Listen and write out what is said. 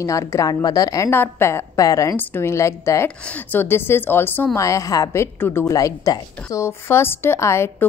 Our grandmother and our parents doing like that. So this is also my habit to do like that. So first I took